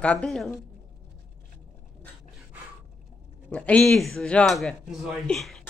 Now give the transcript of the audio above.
Cabelo. Isso, joga. Um zóio.